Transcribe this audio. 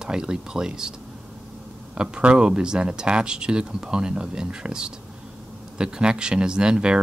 Tightly placed. A probe is then attached to the component of interest. The connection is then verified.